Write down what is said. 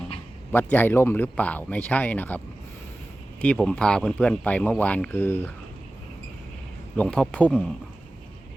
วัดยายล่มหรือเปล่าไม่ใช่นะครับ ที่ผมพาเพื่อนๆไปเมื่อวานคือ หลวงพ่อพุ่ม